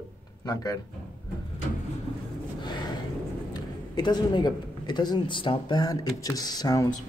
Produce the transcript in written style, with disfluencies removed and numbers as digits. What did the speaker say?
Not good. It doesn't stop bad, it just sounds.